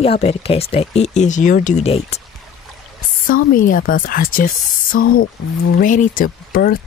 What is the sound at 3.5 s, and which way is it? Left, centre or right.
Speech, left.